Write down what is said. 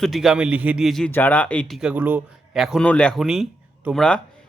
টিকা আমি লিখে দিয়েছি। যারা এই টিকাগুলো এখনও লেখনি, তোমরা।